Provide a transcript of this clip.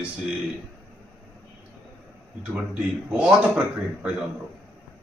చేసి ఇటువంటి రోత ప్రక్రియ ప్రజలందరూ.